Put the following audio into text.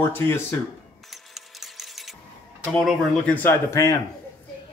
Tortilla soup. Come on over and look inside the pan.